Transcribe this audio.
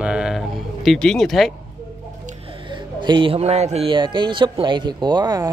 Tiêu chí như thế. Thì hôm nay thì cái súp này thì của